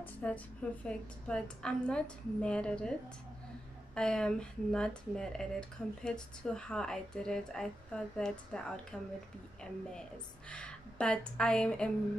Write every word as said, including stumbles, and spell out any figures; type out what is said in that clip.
That's perfect, but I'm not mad at it. I am not mad at it. Compared to how I did it, I thought that the outcome would be a mess, but I am.